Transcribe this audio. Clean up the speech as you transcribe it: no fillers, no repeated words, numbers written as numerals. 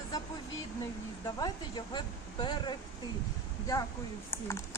Заповідний ліс, давайте його берегти. Дякую всім.